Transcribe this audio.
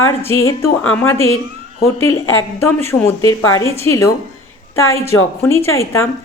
আর যেহেতু আমাদের হোটেল একদম সমুদ্রের পাড়ে ছিল, তাই যখনই চাইতাম।